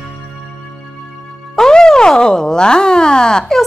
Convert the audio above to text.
Olá! Eu